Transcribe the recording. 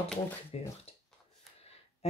Wat er ook gebeurt.